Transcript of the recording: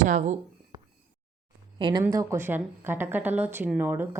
ఎనిమిదో క్వశ్చన్, కటకటలో చిన్నోడు.